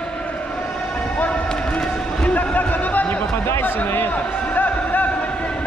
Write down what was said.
Не попадайся на это.